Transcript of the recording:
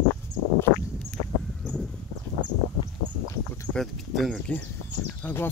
Outro pé de pitanga aqui. Agora.